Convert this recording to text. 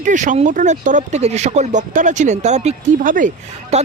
সংগঠনের তরফ থেকে যে সকল বক্তারা ছিলেন তারা ঠিক কীভাবে।